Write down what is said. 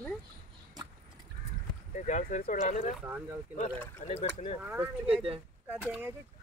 ते जाल सरी सोडला ना रे. अनेक भेटतो.